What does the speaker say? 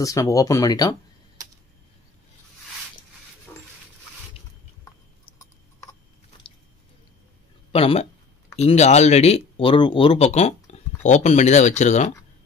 நம்ம ஓப்பன் பண்ணிட்டோம். இப்போ நம்ம இங்கே ஆல்ரெடி ஒரு பக்கம் ஓப்பன் பண்ணி தான் வச்சுருக்கிறோம்.